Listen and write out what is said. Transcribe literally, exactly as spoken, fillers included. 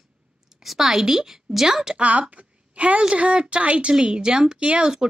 Spidey jumped up, held her tightly, jump किया, उसको।